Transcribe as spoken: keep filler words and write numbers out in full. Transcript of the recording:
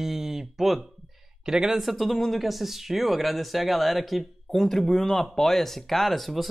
E, pô, queria agradecer a todo mundo que assistiu, agradecer a galera que contribuiu no Apoia-se. Cara, se você